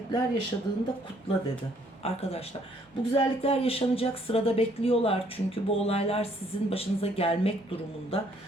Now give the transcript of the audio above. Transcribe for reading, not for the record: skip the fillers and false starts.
Yaşadığında kutla dedi. Arkadaşlar, bu güzellikler yaşanacak, sırada bekliyorlar çünkü bu olaylar sizin başınıza gelmek durumunda.